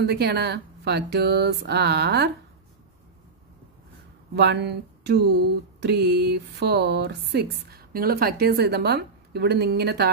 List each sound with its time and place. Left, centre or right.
0.0 s speech: right
4.4 s speech: right